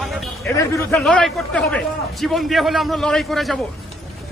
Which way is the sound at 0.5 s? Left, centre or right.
Centre.